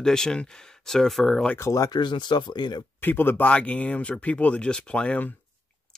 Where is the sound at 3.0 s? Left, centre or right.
Left.